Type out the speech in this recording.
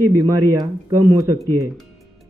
की बीमारियां कम हो सकती है।